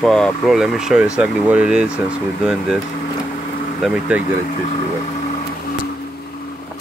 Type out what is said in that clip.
Plug. Let me show you exactly what it is since we're doing this. Let me take the electricity away.